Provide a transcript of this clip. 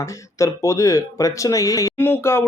தற்போது பிரச்சனையை திமுக.